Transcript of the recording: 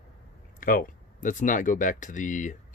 Oh, let's not go back to the